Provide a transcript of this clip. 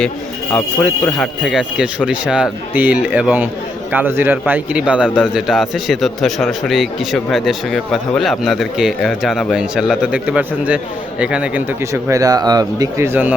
ফরিদপুর হাট থেকে আজকে সরিষা, তিল এবং কালোজিরার পাইকারি বাজার দর যেটা আছে সে তথ্য সরাসরি কৃষক ভাইদের সঙ্গে কথা বলে আপনাদেরকে জানাবো ইনশাল্লাহ। তো দেখতে পাচ্ছেন যে এখানে কিন্তু কৃষক ভাইরা বিক্রির জন্য।